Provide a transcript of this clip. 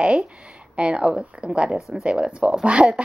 And oh, I'm glad it doesn't say what it's for, but